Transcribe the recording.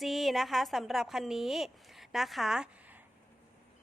นะคะสำหรับคันนี้นะคะ